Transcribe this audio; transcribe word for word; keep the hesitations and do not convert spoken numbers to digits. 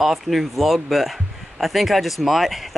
Afternoon vlog, but I think I just might.